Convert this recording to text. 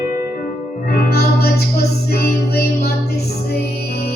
А батько сивий, мати сива.